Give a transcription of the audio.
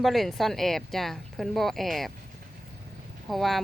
บ่เล่นซ่อนแอบจ้ะเพิ่นบ่แอบ เพราะว่า